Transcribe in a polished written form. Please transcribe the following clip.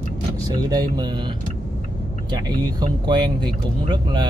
Thật sự đây mà chạy không quen thì cũng rất là.